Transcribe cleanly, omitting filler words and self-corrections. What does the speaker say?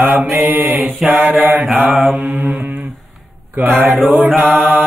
मे शरणम्। करुणा।